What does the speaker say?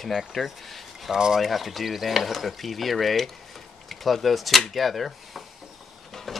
Connector. All I have to do then to hook the PV array, to plug those two together.